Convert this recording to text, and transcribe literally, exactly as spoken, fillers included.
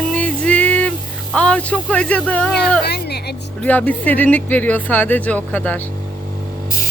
Anneciğim. Aa, çok acıdı. Ya anne acı. Rüya bir serinlik veriyor sadece, o kadar.